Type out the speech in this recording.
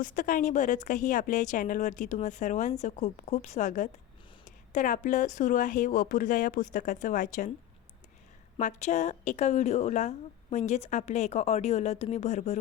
पुस्तक आणि बरंच काही आपल्या या चॅनलवरती तुम्हा सर्वांचं खूप खूप स्वागत. तर आपलं सुरू आहे वपुर्झा या पुस्तकाचं वाचन. मागच्या एका व्हिडिओला म्हणजेच आपल्या एका ऑडिओला तुम्ही भरभरून.